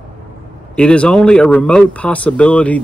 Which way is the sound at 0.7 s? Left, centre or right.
Centre.